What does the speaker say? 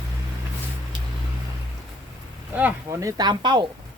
เออวันนี้ตามเป้า